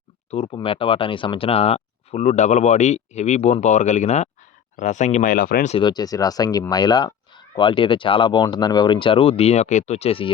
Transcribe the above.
తూర్పు మెట్టవాటానికి సంబంధించిన full double body heavy bone power కలిగిన రసంగి మైల ఫ్రెండ్స్. ఇది వచ్చేసి రసంగి మైల. క్వాలిటీ అయితే చాలా బాగుంటుందని వివరించారు. దీని యొక్క ఎత్తు వచ్చేసి